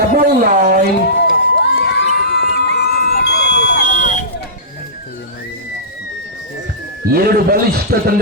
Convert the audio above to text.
9. ಎರಡು ಬಲಿಷ್ಠ ತಂಡ.